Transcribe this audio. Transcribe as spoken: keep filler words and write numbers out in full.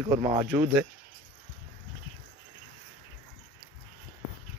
मौजूद है।